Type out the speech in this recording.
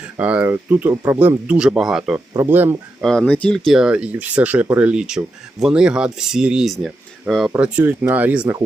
Тут проблем дуже багато. Проблем не тільки все, що я перелічив, вони, гад, всі різні. Працюють на різних.